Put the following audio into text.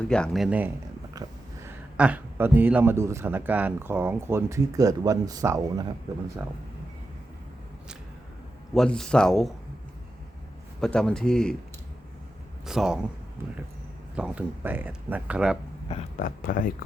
อย่างแน่ๆนะครับ อ่ะตอนนี้เรามาดูสถานการณ์ของคนที่เกิดวันเสาร์นะครับ เกิดวันเสาร์ วันเสาร์ ประจำวันที่2นะครับ2ถึง8นะครับอ่ะตัดไพ่